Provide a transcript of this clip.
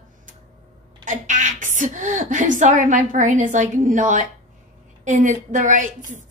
An axe. I'm sorry, my brain is like not in the right